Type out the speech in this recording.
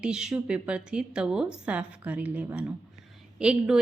Tissue પેપરથી તવો સાફ કરી લેવાનો. એક.